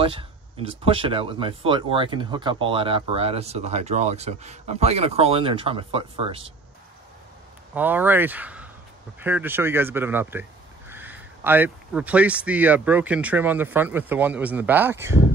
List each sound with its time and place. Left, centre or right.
0.0 s speech: centre
7.7 s speech: centre